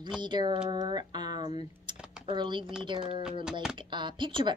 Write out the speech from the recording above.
Reader, early reader, like picture book.